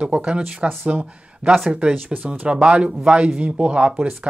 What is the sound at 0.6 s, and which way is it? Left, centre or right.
Speech, right.